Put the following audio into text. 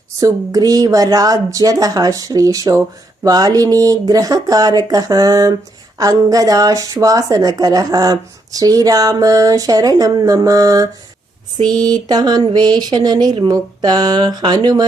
सुग्रीवराज्यदः श्रीशो वालिनीग्रहकारकः। अङ्गदाश्वासनकरः श्रीराम शरणं मम। सीतान्वेषणनिर्मुक्ता। हनुम।